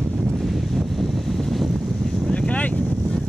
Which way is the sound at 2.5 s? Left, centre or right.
Left.